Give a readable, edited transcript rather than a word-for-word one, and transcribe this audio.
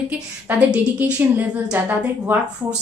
তাদের ডেডিকেশন লেভেলটা, তাদের ওয়ার্ক ফোর্স।